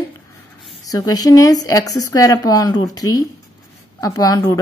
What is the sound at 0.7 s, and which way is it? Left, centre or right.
Speech, centre.